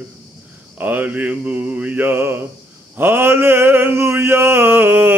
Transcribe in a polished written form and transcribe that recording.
Аллилуйя, аллилуйя.